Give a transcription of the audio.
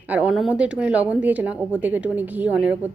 আর অন্নর মধ্যে একটুখানি লবণ দিয়েছিলাম, ওপর থেকে একটুখানি ঘি অন্নের ওপর।